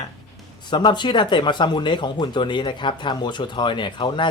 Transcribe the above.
สำหรับชื่อดาเตะมาซามูเนะของหุ่นตัวนี้นะครับทางโมโชทอยเนี่ยเขาน่า